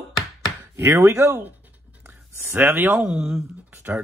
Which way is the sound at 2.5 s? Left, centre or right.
Right.